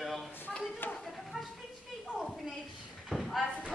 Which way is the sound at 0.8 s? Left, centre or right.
Left.